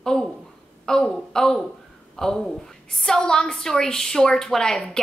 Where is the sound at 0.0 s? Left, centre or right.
Centre.